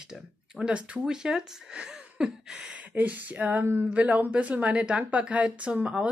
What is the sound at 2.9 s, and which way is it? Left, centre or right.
A woman's voice, right.